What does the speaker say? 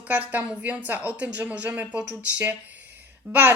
Karta mówiąca o tym, że możemy poczuć się bardzo.